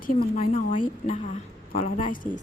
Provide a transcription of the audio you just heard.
ที่มันน้อยๆนะคะ พอเราได้